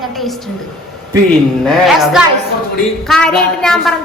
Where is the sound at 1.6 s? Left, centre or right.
Centre.